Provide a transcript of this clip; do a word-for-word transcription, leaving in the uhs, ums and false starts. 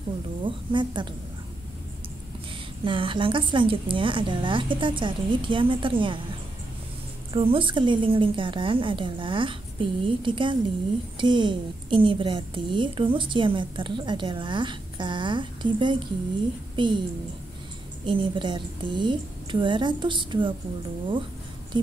Sepuluh meter. Nah, langkah selanjutnya adalah kita cari diameternya. Rumus keliling lingkaran adalah Pi dikali D. Ini berarti rumus diameter adalah K dibagi Pi. Ini berarti dua ratus dua puluh.